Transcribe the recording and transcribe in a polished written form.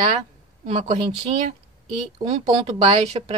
Uma correntinha e um ponto baixo para